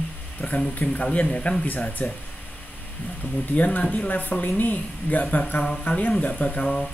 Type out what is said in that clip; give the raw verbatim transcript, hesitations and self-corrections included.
Tergantung game kalian ya kan, bisa aja. Nah, kemudian nanti level ini nggak bakal, kalian nggak bakal.